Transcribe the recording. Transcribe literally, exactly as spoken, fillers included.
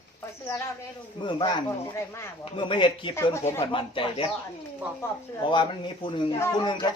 คอยเสื้อเราได้ลุง เมื่อบ้าน ได้มาบ่ เมื่อไม่เฮ็ดคลิปเพิ่นผมผันมั่นใจเด้ บอกครอบเสื้อ เพราะว่ามันมีผู้หนึ่งผู้หนึ่งเขา